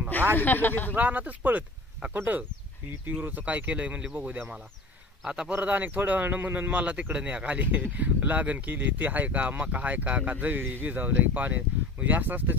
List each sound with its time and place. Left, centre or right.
0.4 s speech: left
0.9 s speech: right
5.2 s a man's voice: centre
5.5 s speech: right